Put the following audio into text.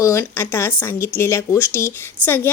पण आता सांगितलेल्या गोष्टी सगळ्या.